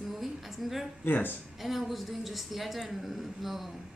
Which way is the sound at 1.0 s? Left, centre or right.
Left.